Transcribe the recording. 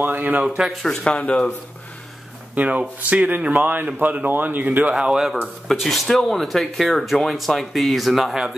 You know, texture's kind of, you know, see it in your mind and put it on. You can do it however, but you still want to take care of joints like these and not have